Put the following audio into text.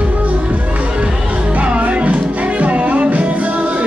5, 4,